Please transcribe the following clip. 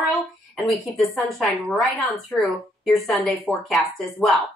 And we keep the sunshine right on through your Sunday forecast as well.